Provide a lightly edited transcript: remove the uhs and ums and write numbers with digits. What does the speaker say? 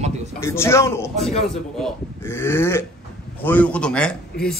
待ってください。え、違うの？違うんですよ、僕は。こういうことね。